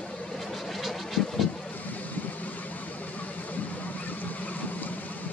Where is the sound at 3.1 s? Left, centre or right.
Left.